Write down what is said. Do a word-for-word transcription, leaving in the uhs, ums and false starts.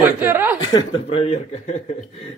Раз. Это проверка.